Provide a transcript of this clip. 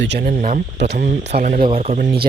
দুজনের নাম প্রথম ফালানে ব্যবহার করবেন নিজের।